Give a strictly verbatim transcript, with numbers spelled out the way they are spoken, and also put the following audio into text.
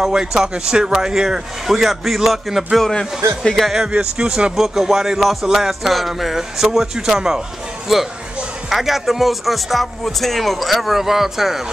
Way talking shit right here. We got B Luck in the building. He got every excuse in the book of why they lost the last time. Look, man. So what you talking about? Look, I got the most unstoppable team of ever of all time.